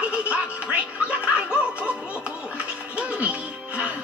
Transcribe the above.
Great.